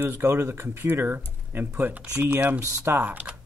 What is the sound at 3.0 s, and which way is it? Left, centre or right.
Speech, right.